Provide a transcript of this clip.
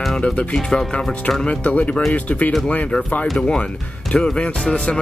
Round of the Peach Belt Conference Tournament, the Lady Braves defeated Lander 5-1 to advance to the